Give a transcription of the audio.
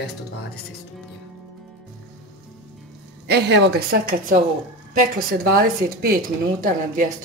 220 stupnjeva. Evo ga sad kad se ovo peklo se 25 minuta na